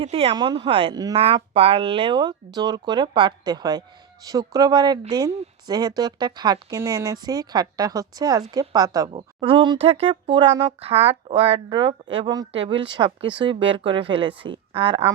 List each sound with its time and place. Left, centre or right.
0.0 s speech: right